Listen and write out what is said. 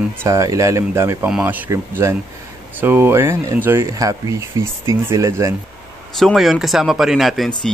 Sa ilalim, dami pang mga shrimp dyan. So, ayan, enjoy, happy feasting sila dyan. So ngayon, kasama pa rin natin si